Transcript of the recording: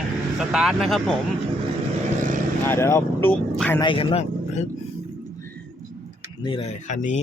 สตาร์ทนะครับผม เดี๋ยวเราดูภายในกันบ้าง นี่เลยคันนี้